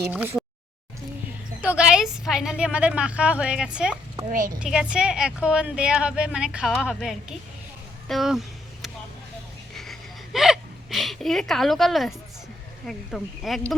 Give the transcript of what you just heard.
তো guys, finally আমাদের মাখা হয়ে গেছে। রেডি। ঠিক আছে, এখন দেয়া হবে, মানে খাওয়া হবে আর কি। তো এই কালো কালো আসছে একদম একদম।